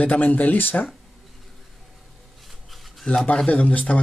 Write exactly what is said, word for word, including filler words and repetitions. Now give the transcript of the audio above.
Completamente lisa la parte donde estaba.